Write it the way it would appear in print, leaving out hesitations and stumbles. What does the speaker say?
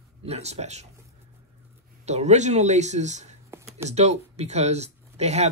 Nothing special. The original laces is dope because they have